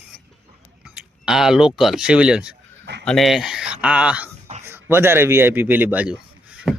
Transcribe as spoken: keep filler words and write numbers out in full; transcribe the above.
આ local civilians અને આ વધારે વીઆઈપી પેલી બાજુ.